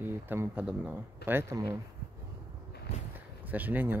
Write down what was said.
И тому подобного. Поэтому, к сожалению,